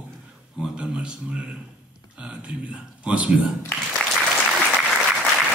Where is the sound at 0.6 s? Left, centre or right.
Centre.